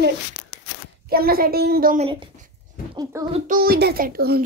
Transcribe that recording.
Camera setting 2 minute, तू इधर set हो।